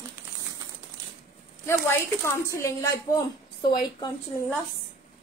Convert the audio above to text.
இல்ல ஒயிட் காமிச்சு இல்லைங்களா இப்போ? ஸோ ஒயிட் காமிச்சு இல்லைங்களா?